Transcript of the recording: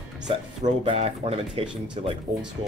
It's that throwback ornamentation to like old school